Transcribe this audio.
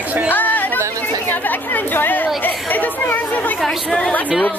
I don't think anything of it. I kind of enjoy it. It just reminds me of like, gosh, I don't really know.